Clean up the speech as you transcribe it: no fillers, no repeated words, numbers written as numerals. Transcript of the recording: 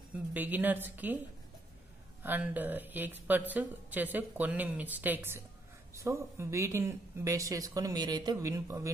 బిగినర్స్కి and experts చేసే కొన్ని mistakes. So వీటిని బేస్ చేసుకొని మీరైతే విన్.